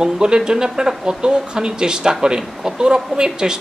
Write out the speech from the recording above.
মঙ্গলের জন্য আপনারা কতখানি চেষ্টা করেন, কত রকমের চেষ্টা।